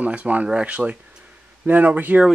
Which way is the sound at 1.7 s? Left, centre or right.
Right.